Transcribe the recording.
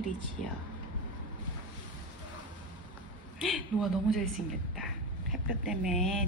일이지요. 노아 너무 잘생겼다. 햇볕 때문에.